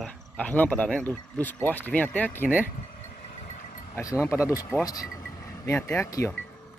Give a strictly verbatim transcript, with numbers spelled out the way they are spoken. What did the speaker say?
As lâmpadas, né, do, dos postes vem até aqui, né? As lâmpadas dos postes vem até aqui, ó.